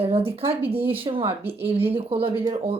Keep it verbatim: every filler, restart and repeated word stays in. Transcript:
Radikal bir değişim var. Bir evlilik olabilir, o.